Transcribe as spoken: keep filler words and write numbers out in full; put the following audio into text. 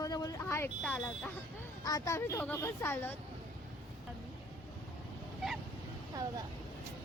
होता म्हणून हा एकटा आला होता. आता आम्ही दोघं पण चाललो आम्ही. हा बघा.